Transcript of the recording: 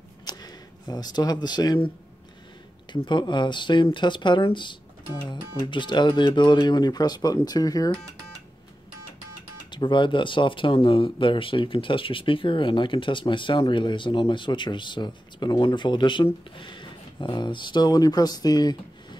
Still have the same test patterns. We've just added the ability when you press button 2 here to provide that soft tone there, so you can test your speaker and I can test my sound relays and all my switchers. So it's been a wonderful addition. Still, when you press the